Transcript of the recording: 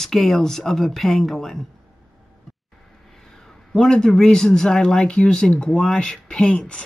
Scales of a pangolin. One of the reasons I like using gouache paints